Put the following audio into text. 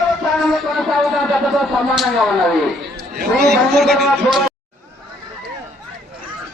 స్థానంలో కొనసాగుతున్న జతతో సమానంగా ఉన్నది. శ్రీ.